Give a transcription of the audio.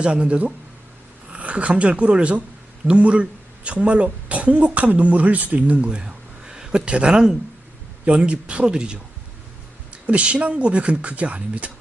않는데도 그 감정을 끌어올려서 눈물을 정말로 통곡하며 눈물을 흘릴 수도 있는 거예요. 그 대단한 연기 프로들이죠. 근데 신앙 고백은 그게 아닙니다.